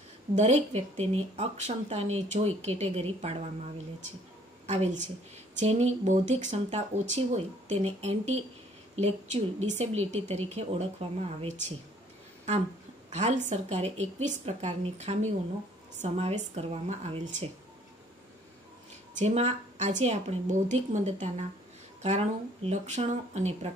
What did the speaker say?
દરેક વ્યક્તિની અક્ષમતાને જોઈ કેટેગરી પાડવામાં આવેલ છે. જેની બૌદ્ધિક ક્ષમતા ઓછી હોય તેને ઇન્ટેલેક્ચ્યુઅલ ડિસેબિલિટી તરીકે ઓળખવામાં આવે છે. આમ હાલ સરકારે 21 પ્રકારની ખામીઓનો સમાવેશ કરવામાં આવેલ છે, જેમાં આજે આપણે બૌદ્ધિક મંદતાના કારણો, લક્ષણો અને પ્રકાર.